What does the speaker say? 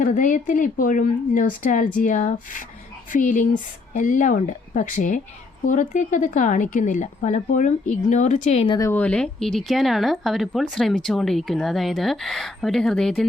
ഹൃദയത്തിൽ ഇപ്പോഴും nostalgia feelings എല്ലാം ഉണ്ട്, പക്ഷേ പുറത്തേക്കത് കാണിക്കുന്നില്ല. പലപ്പോഴും ഇഗ്നോർ ചെയ്യുന്നത് പോലെ ഇരിക്കാനാണ് അവരിപ്പോൾ ശ്രമിച്ചുകൊണ്ടിരിക്കുന്നത്. അതായത് അവരുടെ ഹൃദയത്തിൽ.